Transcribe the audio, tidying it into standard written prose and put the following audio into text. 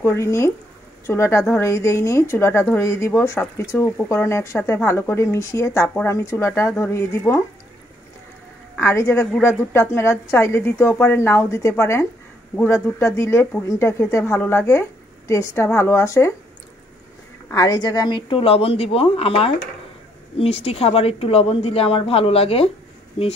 করিনি, চুলাটা ধরিয়ে দেইনি, চুলাটা ধরিয়ে দিব। সব কিছু উপকরণ একসাথে ভালো করে মিশিয়ে তারপর আমি চুলাটা ধরিয়ে দিব। আর এই জায়গায় গুঁড়া দুধটা আপনারা চাইলে দিতেও পারেন, নাও দিতে পারেন। গুঁড়া দুধটা দিলে পুডিংটা খেতে ভালো লাগে, টেস্টটা ভালো আসে। আর এই জায়গায় আমি একটু লবণ দিব। আমার মিষ্টি খাবার একটু লবণ দিলে আমার ভালো লাগে।